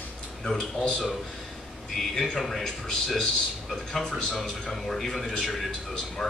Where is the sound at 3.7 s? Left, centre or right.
Centre.